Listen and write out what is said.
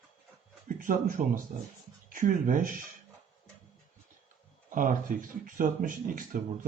360 olması lazım. 205 artı x 360, x de burada.